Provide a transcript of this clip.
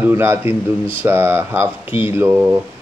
Natin dun sa half kilo.